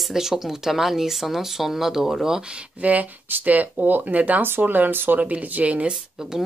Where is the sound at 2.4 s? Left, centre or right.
Right.